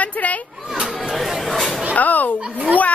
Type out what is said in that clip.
Today? Oh, wow.